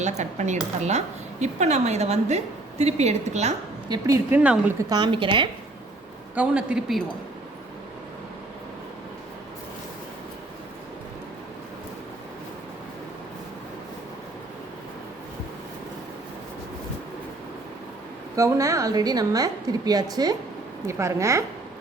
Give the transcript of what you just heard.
நல்லா கட் பண்ணி எடுத்துடலாம். இப்போ நம்ம இதை வந்து திருப்பி எடுத்துக்கலாம். எப்படி இருக்குன்னு நான் உங்களுக்கு காமிக்கிறேன். கவுனை திருப்பிடுவோம். கவுனை ஆல்ரெடி நம்ம திருப்பியாச்சு. இங்கே பாருங்கள்.